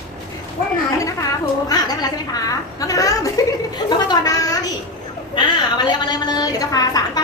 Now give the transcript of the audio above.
ว่าไปไหน นะคะภูมิได้มาแล้วใช่ไหมคะน้องน้ำเข้ามาก่อนนะนี่ เอามาเลยเอามาเลยมาเลยเดี๋ยวจะพาสาร